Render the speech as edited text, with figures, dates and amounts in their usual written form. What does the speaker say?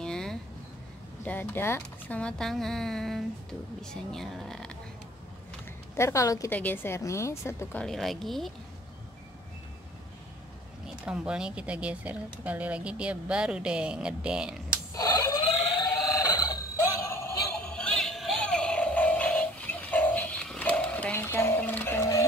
Dada sama tangan tuh bisa nyala. Ntar kalau kita geser nih satu kali lagi, ini tombolnya kita geser satu kali lagi, dia baru deh ngedance. Keren kan teman-teman?